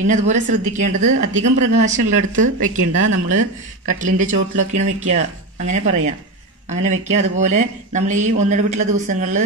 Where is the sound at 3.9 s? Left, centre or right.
Right.